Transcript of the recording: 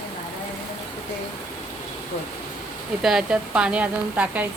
नारायण नमस्ते. इथं याच्यात पाणी अजून टाकायचं.